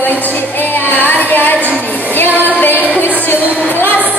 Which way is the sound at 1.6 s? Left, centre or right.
Right.